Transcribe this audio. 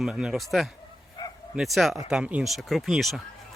У мене росте. Не ця, а там інша, крупніша.